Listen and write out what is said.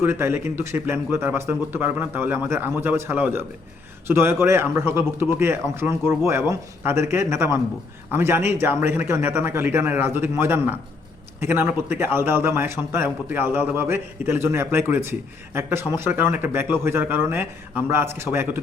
করি তাহলে কিন্তু সেই প্ল্যানগুলো তারা বাস্তবায়ন করতে পারবে না, তাহলে আমাদের আমও যাবে ছালাও যাবে। সো দয়া করে আমরা সকল বক্তব্যকে অংশগ্রহণ করব এবং তাদেরকে নেতা মানব। আমি জানি যে আমরা এখানে কেউ নেতা না, কেউ লিডার না, রাজনৈতিক ময়দান না। এখানে আমরা প্রত্যেকে আলাদা আলাদা মায়ের সন্তান এবং প্রত্যেকে আলাদা আলাদাভাবে ইতালির জন্য অ্যাপ্লাই করেছি। একটা সমস্যার কারণে, একটা ব্যাকলগ হয়ে যাওয়ার কারণে আমরা আজকে সবাই একত্রিত।